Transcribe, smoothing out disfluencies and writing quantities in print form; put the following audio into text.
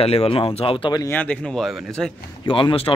लेभलमा आउँछ। अब तपाईँले यहाँ देख्नुभयो भने चाहिँ यो अलमोस्ट।